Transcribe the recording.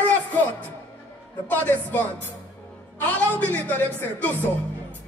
Rough Cut, the baddest band. All I believe that themselves do so.